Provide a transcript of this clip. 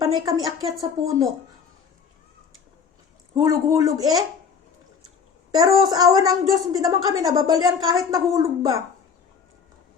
Panay kami akyat sa puno. Hulog-hulog eh. Pero sa awa ng Diyos, hindi naman kami nababalian kahit nahulog ba.